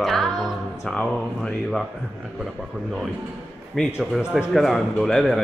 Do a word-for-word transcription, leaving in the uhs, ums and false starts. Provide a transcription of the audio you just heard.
Ciao. Ciao Mariva, eccola qua con noi. Micio, cosa stai scalando? L'Everest?